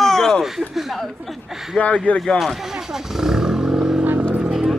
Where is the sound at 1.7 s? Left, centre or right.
Left.